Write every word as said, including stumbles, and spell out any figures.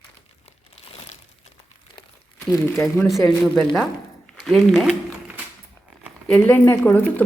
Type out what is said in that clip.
ಈ ರೀತಿಯಾಗಿ ಹುಣಸೆಹಣ್ಣು, ಬೆಲ್ಲ, ಎಣ್ಣೆ, ಎಳ್ಳೆಣ್ಣೆ ಕೊಡೋದು.